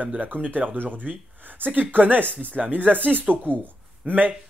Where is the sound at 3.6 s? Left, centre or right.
Right.